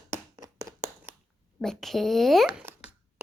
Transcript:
Bakın.